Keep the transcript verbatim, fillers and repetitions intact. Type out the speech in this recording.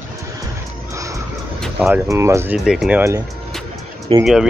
आज हम मस्जिद देखने वाले हैं क्योंकि अभी।